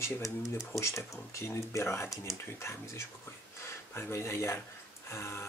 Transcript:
و میمونه پشت پمپ که اینو به راحتی نمی‌تونید تمیزش بکنید. بنابراین اگر.